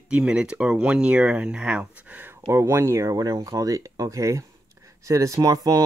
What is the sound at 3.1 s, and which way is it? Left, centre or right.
Speech, right.